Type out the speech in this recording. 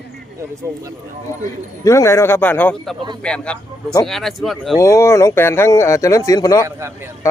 เออไปส่งกัน อยู่ทางไหนเนาะครับบ้านเฮา ตำบลหนองแปนครับลูกสงานอาศิรวดครับ โอ้หนองแปนทั้งเจริญศิลป์พุ่นเนาะ แม่นครับแม่น